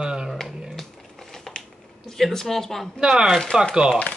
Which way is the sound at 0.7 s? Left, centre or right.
Centre.